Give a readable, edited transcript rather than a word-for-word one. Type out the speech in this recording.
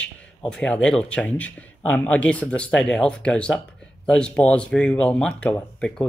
Of how that'll change. I guess if the state of health goes up, those bars very well might go up, because